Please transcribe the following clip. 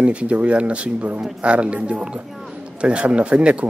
Ni fi njaboot, yàlla na suñ borom aaral leen njaboot ga te ñu xam ne fañ nekk.